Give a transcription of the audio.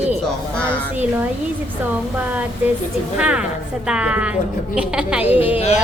2 บาท 1,422 บาท 75 สตางค์เย้